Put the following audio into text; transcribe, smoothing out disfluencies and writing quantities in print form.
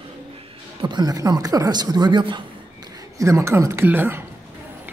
طبعا الأفلام أكثرها أسود وأبيض إذا ما كانت كلها.